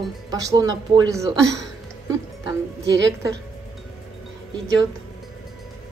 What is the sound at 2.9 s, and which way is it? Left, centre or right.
Speech, right.